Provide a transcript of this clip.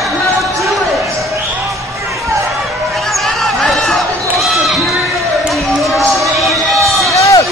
Will do it. By technical superiority, your champion at